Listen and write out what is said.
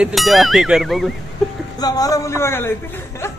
येतील तेव्हा हे कर बघून. मला मुली बघायला येतील.